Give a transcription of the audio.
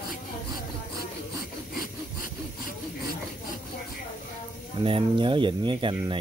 Anh em nhớ vịn cái cành này.